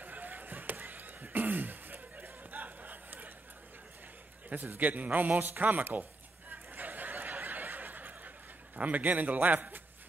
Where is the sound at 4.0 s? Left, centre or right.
Right.